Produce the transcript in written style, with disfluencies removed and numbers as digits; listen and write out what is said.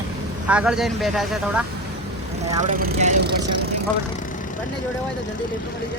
આગળ જઈને બેઠા છે થોડા અને આપણે પણ ત્યાં જવું પડશે. કેમ ખબર છે, બંને જોડે હોય તો જલ્દી લિફ્ટ મળી જાય.